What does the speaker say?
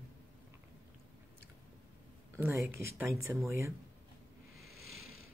Na jakieś tańce moje.